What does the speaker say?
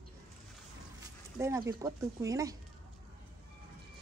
Đây là việt quất tứ quý này.